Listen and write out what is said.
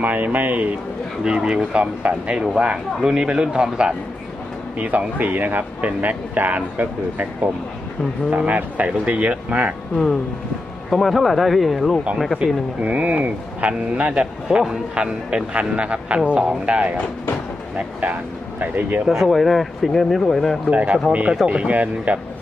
ไมไม่รีวิวทอมสันให้ดูบ้าง รุ่นนี้เป็นรุ่นทอมสัน มีสองสีนะครับ เป็นแม็กจานก็คือแม็กกลม อือฮึ สามารถใส่ลูกได้เยอะมาก ประมาณเท่าไหร่ได้พี่เนี่ยลูก magazine หนึ่งเนี่ย พันน่าจะพันพันเป็นพันนะครับ1,200ได้ครับ แม็กจานใส่ได้เยอะ แต่ มาก สวยนะสีเงินนี่สวยนะ ดู ใช่ครับ สะท้อนกระจก มีสีเงินกับ